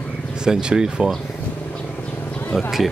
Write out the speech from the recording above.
Century 4. Okay.